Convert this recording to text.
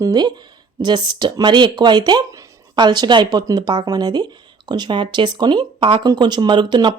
Just మరీ ఎక్కువ అయితే పల్చగా అయిపోతుంది పాకం అనేది. కొంచెం యాడ్ చేసుకొని పాకం కొంచెం మరుగుతున్నప్పుడు.